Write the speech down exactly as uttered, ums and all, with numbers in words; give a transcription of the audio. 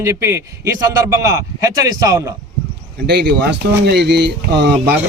చెప్పి ఈ సందర్భంగా హెచ్చరిస్తా ఉన్నా. అంటే ఇది వాస్తవంగా ఇది ఆ, బాగా.